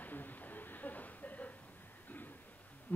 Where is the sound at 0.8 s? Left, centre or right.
Left.